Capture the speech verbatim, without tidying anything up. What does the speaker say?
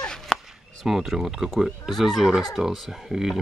Смотрим, вот какой зазор остался. Видим.